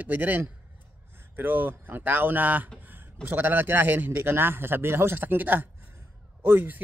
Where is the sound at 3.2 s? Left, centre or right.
Right.